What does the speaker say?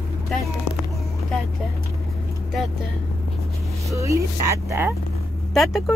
Tata, tata, tata. Uli, tata. Tata.